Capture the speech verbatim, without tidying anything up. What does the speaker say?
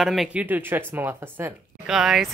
How to make you do tricks, Maleficent. Guys,